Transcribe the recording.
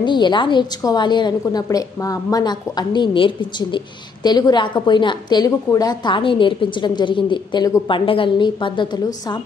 ఎలా నేర్చుకోవాలి అని అనుకున్నప్పుడే మా అమ్మ నాకు అన్నీ నేర్పించింది. తెలుగు రాకపోయినా తెలుగు కూడా తానే నేర్పించడం జరిగింది. తెలుగు పండగల్ని, పద్ధతులు,